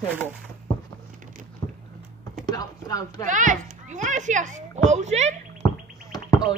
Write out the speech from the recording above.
Table. Bounce, bounce, bounce. Guys, you want to see an explosion? Oh.